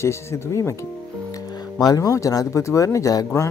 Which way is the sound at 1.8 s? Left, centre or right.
Left.